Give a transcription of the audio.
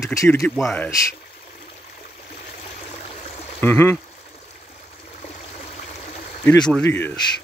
To continue to get wise. Mm-hmm. It is what it is.